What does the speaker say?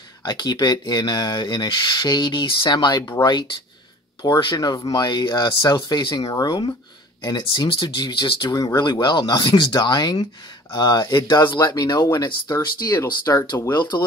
I keep it in a shady, semi-bright portion of my south-facing room, and it seems to be just doing really well. Nothing's dying. It does let me know when it's thirsty. It'll start to wilt a